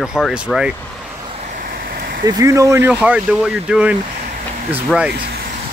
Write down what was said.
Your heart is right. If you know in your heart that what you're doing is right.